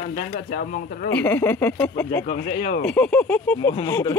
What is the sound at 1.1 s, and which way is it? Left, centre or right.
Speech, centre.